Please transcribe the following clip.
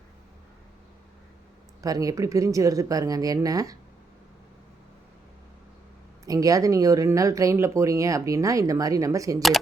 பாருங்கள் எப்படி பிரிஞ்சு வருது பாருங்கள் அந்த எண்ணெய். எங்கேயாவது நீங்கள் ஒரு 2 நாள் ட்ரெயினில் போகிறீங்க அப்படின்னா இந்த மாதிரி நம்ம செஞ்சு.